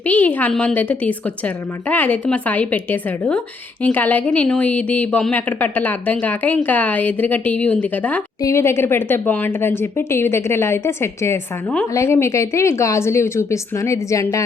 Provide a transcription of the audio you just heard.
ఈ హనుమాన్ అయితే తీసుకొచ్చారనమాట. అదైతే మా సాయి పెట్టేశాడు. ఇంకా అలాగే నేను ఇది బొమ్మ ఎక్కడ పెట్టాలో అర్థం కాక ఇంకా ఎదురుగా టీవీ ఉంది కదా, టీవీ దగ్గర పెడితే బాగుంటుంది అని చెప్పి టీవీ దగ్గర ఇలా అయితే సెట్ చేశాను. అలాగే మీకైతే గాజులు ఇవి చూపిస్తున్నాను. ఇది జెండా.